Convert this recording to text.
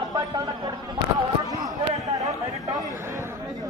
ದಯವಿಟ್ಟು.